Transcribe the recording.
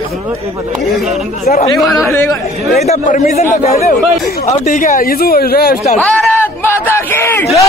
Sir एक बार permission तो दे दो। अब ठीक है, ईशु स्टार्ट। भारत माता की।